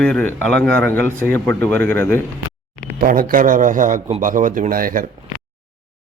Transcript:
பல்வேறு அலங்காரங்கள் செய்யப்பட்டு வருகிறது. பணக்காரராக ஆக்கும் பகவத் விநாயகர்.